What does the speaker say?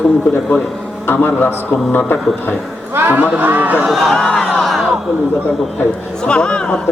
করে কয়, আমার রাজকন্যাটা কোথায়, আমার মেয়েটা কোথায়, আমার কলিজাটা কোথায়? ঘরের মধ্যে।